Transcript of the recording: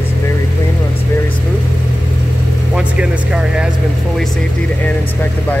It's very clean, runs very smooth. Once again, this car has been fully safetied and inspected by